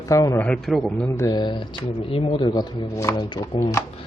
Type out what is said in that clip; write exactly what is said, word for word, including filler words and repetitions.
다운을 할 필요가 없는데 지금 이 모델 같은 경우에는 조금.